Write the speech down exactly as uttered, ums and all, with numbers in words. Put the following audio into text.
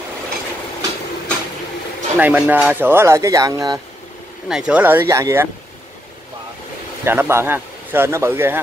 Cái này mình sửa lại cái dàn, cái này sửa lại cái dàn gì anh? Dàn nó bờ ha, sên nó bự ghê ha.